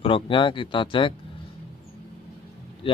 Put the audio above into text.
Broknya kita cek.